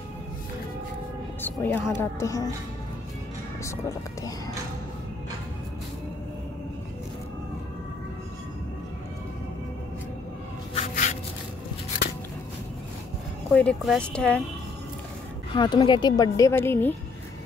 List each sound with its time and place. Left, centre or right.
1.4 s speech: centre
10.7 s a sound: left
13.5 s speech: centre
15.5 s speech: centre